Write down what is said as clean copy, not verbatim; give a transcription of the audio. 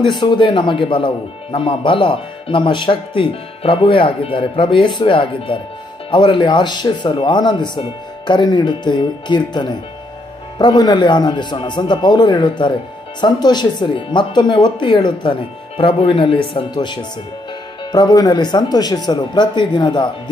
ಆನಂದಿಸುವುದೇ ನಮಗೆ ಬಲವು. ನಮ್ಮ ಬಲ, ನಮ್ಮ ಶಕ್ತಿ ಪ್ರಭುವೇ ಆಗಿದ್ದಾರೆ, ಪ್ರಭು ಯೇಸುವೇ ಆಗಿದ್ದಾರೆ. ಅವರಲ್ಲಿ ಹರ್ಷಿಸಲು, ಆನಂದಿಸಲು ಕರೆ ನೀಡುತ್ತೆ ಕೀರ್ತನೆ. ಪ್ರಭುವಿನಲ್ಲಿ ಆನಂದಿಸೋಣ. ಸಂತ ಪೌಲರು ಹೇಳುತ್ತಾರೆ, ಸಂತೋಷಿಸಿರಿ. ಮತ್ತೊಮ್ಮೆ ಒತ್ತಿ ಹೇಳುತ್ತಾನೆ, ಪ್ರಭುವಿನಲ್ಲಿ ಸಂತೋಷಿಸಿರಿ. ಪ್ರಭುವಿನಲ್ಲಿ ಸಂತೋಷಿಸಲು ಪ್ರತಿದಿನದ.